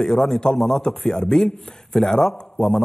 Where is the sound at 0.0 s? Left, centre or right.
Centre.